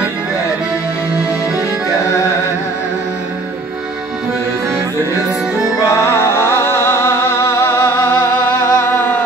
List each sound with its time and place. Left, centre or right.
5.9 s music: left
8.5 s music: left
8.8 s music: left